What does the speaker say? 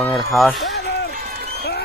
রঙের হাঁস।